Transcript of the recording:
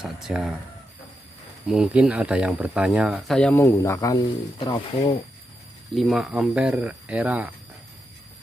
Saja. Mungkin ada yang bertanya, saya menggunakan trafo 5 ampere era.